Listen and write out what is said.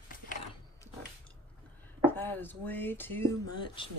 Yeah, that is way too much.